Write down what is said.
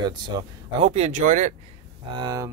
So I hope you enjoyed it.